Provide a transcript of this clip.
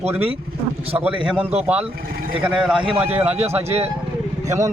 কর্মী সকলে, হেমন্ত পাল, এখানে রাহিম আছে, রাজেশ আছে, হেমন্ত।